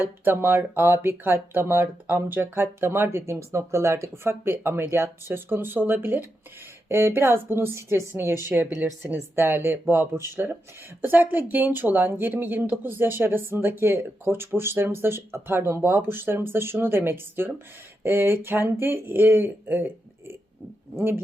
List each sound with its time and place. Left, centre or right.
0.0 s speech: right